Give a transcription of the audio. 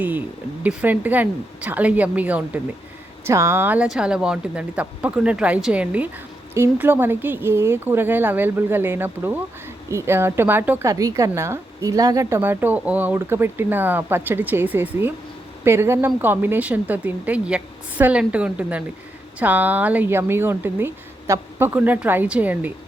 డిఫరెంట్గా అండ్ చాలా యమ్మీగా ఉంటుంది. చాలా చాలా బాగుంటుందండి. తప్పకుండా ట్రై చేయండి. ఇంట్లో మనకి ఏ కూరగాయలు అవైలబుల్గా లేనప్పుడు ఈ టొమాటో కర్రీ కన్నా ఇలాగ టొమాటో ఉడకబెట్టిన పచ్చడి చేసేసి పెరుగన్నం కాంబినేషన్తో తింటే ఎక్సలెంట్గా ఉంటుందండి. చాలా యమ్మీగా ఉంటుంది. తప్పకుండా ట్రై చేయండి.